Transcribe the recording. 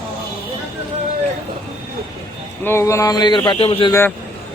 লোকজন আওয়ামী লীগের পার্টি অফিসে যায়।